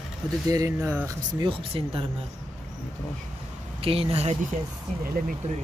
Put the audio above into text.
هادو دايرين 550 درهم. هادو كاينه هادي فيها 60 على متر.